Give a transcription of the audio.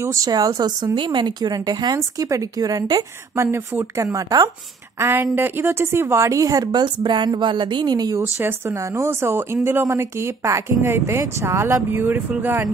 Use చేయాల్సి వస్తుంది. Manicure అంటే హ్యాండ్స్కి, పెడిక్యూర్ అంటే మన ఫుట్కి అనమాట. అండ్ ఇది వచ్చేసి వాడి హెర్బల్స్ బ్రాండ్ వాళ్ళది నేను యూస్ చేస్తున్నాను. సో ఇందులో మనకి ప్యాకింగ్ అయితే చాలా బ్యూటిఫుల్గా అండ్